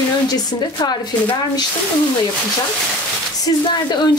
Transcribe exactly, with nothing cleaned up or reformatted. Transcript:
Öncesinde tarifini vermiştim. Bununla yapacağım. Sizler de önce